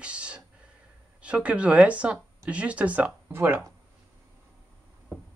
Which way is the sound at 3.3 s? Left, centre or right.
Right.